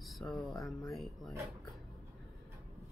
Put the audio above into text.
So I might like